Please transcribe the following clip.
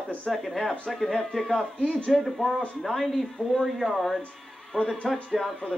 The second half kickoff, E.J. DeBarros, 94 yards for the touchdown for the